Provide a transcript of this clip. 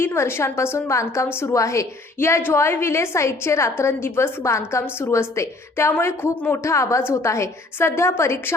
3 वर्षांपासून बांधकाम सुरू आहे. या जॉय विलेज साईटचे रात्रंदिवस बांधकाम सुरू असते, त्यामुळे खूप मोठा आवाज होत आहे. सध्या परीक्षा.